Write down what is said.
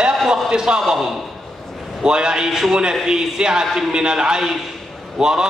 يقوى اقتصادهم، ويعيشون في سعة من العيش.